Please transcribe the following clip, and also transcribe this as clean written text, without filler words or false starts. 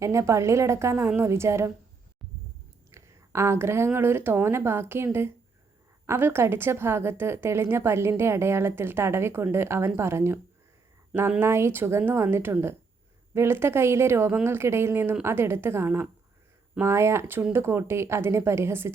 എന്നെ പള്ളിയിലടക്കാനാന്നോ വിചാരം? ആഗ്രഹങ്ങളൊരു തോനെ ബാക്കിയുണ്ട്. അവൾ കടിച്ച ഭാഗത്ത് തെളിഞ്ഞ പല്ലിൻ്റെ അടയാളത്തിൽ തടവിക്കൊണ്ട് അവൻ പറഞ്ഞു. നന്നായി ചുകന്നു വന്നിട്ടുണ്ട്. വെളുത്ത കൈയിലെ രോമങ്ങൾക്കിടയിൽ നിന്നും അതെടുത്ത് കാണാം. മായ ചുണ്ടുകൂട്ടി അതിനെ പരിഹസിച്ചു.